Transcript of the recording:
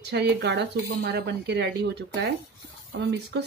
अच्छा, ये गाढ़ा सूप हमारा बनके रेडी हो चुका है। अब हम इसको